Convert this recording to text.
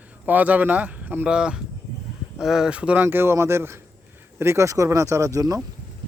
পাওয়া যাবে না। আমরা সুতরাং কেউ আমাদের রিকোয়েস্ট করবে না চারার জন্য।